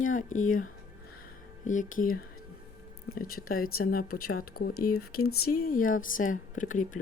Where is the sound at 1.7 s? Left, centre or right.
Left.